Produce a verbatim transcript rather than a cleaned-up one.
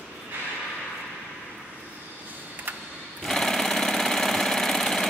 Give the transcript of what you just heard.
(no speech)